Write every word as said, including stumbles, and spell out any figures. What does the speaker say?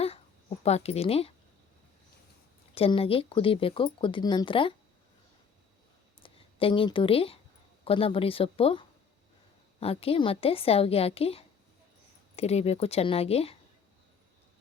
ಉಪ್ಪು ಹಾಕಿದ್ದೀನಿ. ಚೆನ್ನಾಗಿ ಕುದಿಬೇಕು. ಕುದ್ದಿದ ನಂತರ ತೆಂಗಿನ ತುರಿ, ಕೊತ್ತಂಬರಿ ಸೊಪ್ಪು ಹಾಕಿ ಮತ್ತು ಶಾವಿಗೆ ಹಾಕಿ ತಿರಿಬೇಕು ಚೆನ್ನಾಗಿ.